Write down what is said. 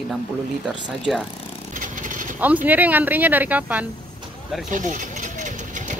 60 liter saja. Om sendiri ngantrinya dari kapan? Dari subuh.